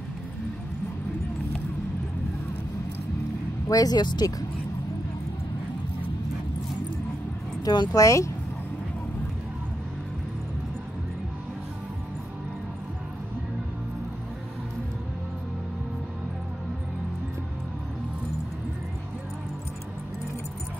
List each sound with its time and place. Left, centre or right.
3.6 s speech: left
7.6 s speech: left
8.0 s speech: left